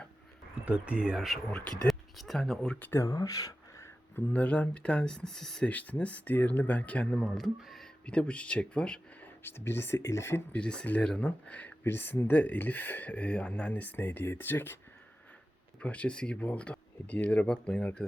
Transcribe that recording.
Bu da diğer orkide. İki tane orkide var. Bunlardan bir tanesini siz seçtiniz. Diğerini ben kendim aldım. Bir de bu çiçek var. İşte birisi Elif'in, birisi Lera'nın. Birisini de Elif anneannesine hediye edecek. Bahçesi gibi oldu. Hediyelere bakmayın arkadaşlar.